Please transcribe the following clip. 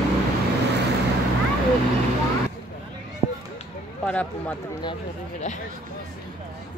Պարապում ա տրենաժորի վրա։